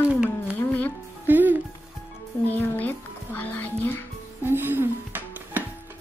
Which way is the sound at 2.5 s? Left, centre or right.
Left.